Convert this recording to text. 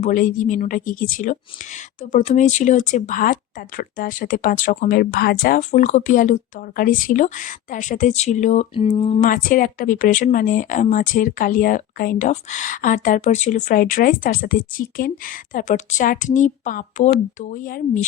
বলেই দিই মেনুটা কী কী ছিল। তো প্রথমেই ছিল হচ্ছে ভাত, তার সাথে 5 রকমের ভাজা, ফুলকপি আলুর তরকারি ছিল, তার সাথে ছিল মাছের একটা প্রিপারেশন, মানে মাছের কালিয়া কাইন্ড অফ, আর তারপর ছিল ফ্রাইড রাইস, তার সাথে চিকেন, তারপর চাটনি, পাঁপড়, দই আর মিষ্টি।